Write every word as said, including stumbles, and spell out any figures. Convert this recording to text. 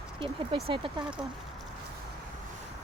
เก็บเห็ดไปใส่ตะกร้าก่อน